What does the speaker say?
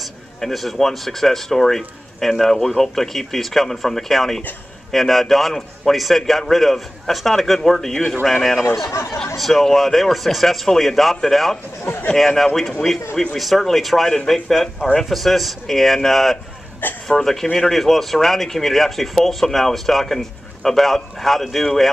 And this is one success story, and we hope to keep these coming from the county. And Don, when he said got rid of, that's not a good word to use around animals. So they were successfully adopted out, and we certainly try to make that our emphasis. And for the community as well as surrounding community, actually Folsom now is talking about how to do